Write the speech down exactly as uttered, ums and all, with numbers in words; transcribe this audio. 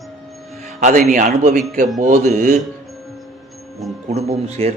அதை நீ அனுபவிக்கும் போது உன் குடும்பம் சேர்த்து.